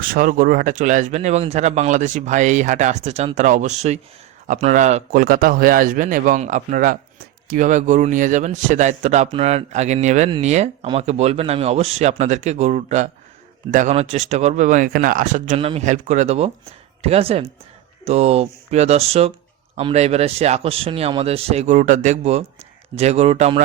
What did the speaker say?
শহর গরুর হাটে চলে আসবেন। এবং যারা বাংলাদেশি ভাই এই হাটে আসতে চান তারা অবশ্যই আপনারা কলকাতা হয়ে আসবেন এবং আপনারা কিভাবে গরু নিয়ে যাবেন সে দায়িত্বটা আপনারা আগে নেবেন, নিয়ে আমাকে বলবেন, আমি অবশ্যই আপনাদেরকে গরুটা দেখানোর চেষ্টা করব এবং এখানে আসার জন্য আমি হেল্প করে দেবো, ঠিক আছে? তো প্রিয় দর্শক, আমরা এবারে সে আকর্ষণীয় আমাদের সেই গরুটা দেখব, যে গরুটা আমরা।